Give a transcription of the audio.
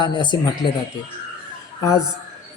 असे म्हटले जाते. आज.